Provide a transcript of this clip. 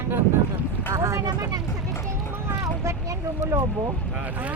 Una naman, ang sakit niya yung mga ugat niyan lumulobo. Ah, ano yan?